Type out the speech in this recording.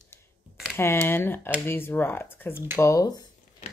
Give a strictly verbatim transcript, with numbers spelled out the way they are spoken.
ten of these rods, 'cause both.